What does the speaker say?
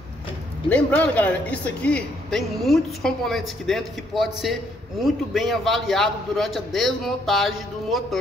Lembrando, galera, isso aqui tem muitos componentes aqui dentro que pode ser muito bem avaliado durante a desmontagem do motor.